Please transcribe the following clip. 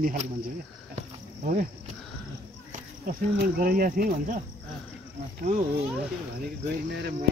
खालको मान्छे हो क्या। हो क्या, अस्ति मैले गराइदिएको थिएँ भन्छ। हो। भनेको गैरिना र।